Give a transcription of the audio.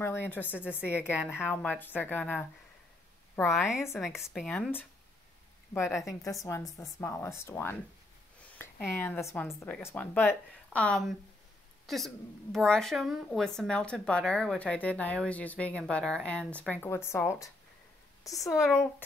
Really interested to see again how much they're gonna rise and expand, but I think this one's the smallest one and this one's the biggest one. But just brush them with some melted butter, which I did, and I always use vegan butter, and sprinkle with salt. Just a little.